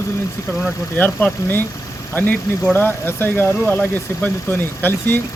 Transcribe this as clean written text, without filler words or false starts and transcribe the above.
రోజుల నుంచి ఇక్కడ ఉన్నటువంటి ఏర్పాట్లని అన్నింటినీ కూడా ఎస్ఐ గారు అలాగే సిబ్బందితోని కలిసి.